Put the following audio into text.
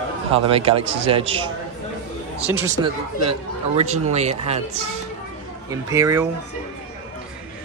How they made Galaxy's Edge. It's interesting that originally it had Imperial.